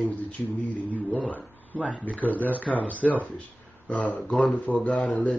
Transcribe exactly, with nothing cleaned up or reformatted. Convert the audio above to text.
That you need and you want. Right. Because that's kind of selfish. Uh, going before God and letting